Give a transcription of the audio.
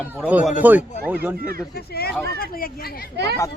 কই? ও জন।